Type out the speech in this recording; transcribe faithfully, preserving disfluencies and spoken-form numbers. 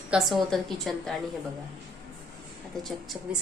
कसं होतं किचन. तर आणि हे बघा, आता चकचक.